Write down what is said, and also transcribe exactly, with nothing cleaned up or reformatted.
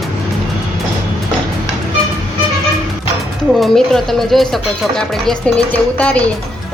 તો મિત્રો, તમે જોઈ શકો છો કે આપણે ગેસની નીચે ઉતારી.